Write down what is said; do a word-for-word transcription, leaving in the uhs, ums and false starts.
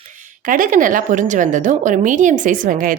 கடுகு நல்லா பொரிஞ்சு வந்ததும் ஒரு மீடியம் சைஸ் வெங்காயத்தை.